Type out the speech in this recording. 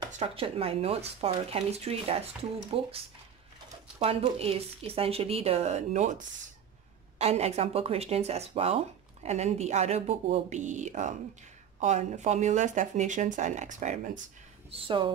Structured my notes for chemistry. There's two books. One book is essentially the notes and example questions as well, and then the other book will be on formulas, definitions and experiments. So.